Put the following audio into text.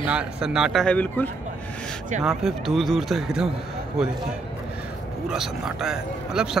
सन्नाटा है बिल्कुल यहाँ पे, दूर दूर तक एकदम। वो देखिए पूरा सन्नाटा है, मतलब।